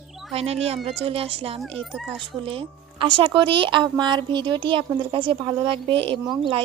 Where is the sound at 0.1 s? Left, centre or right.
Centre.